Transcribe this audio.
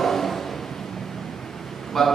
Ba.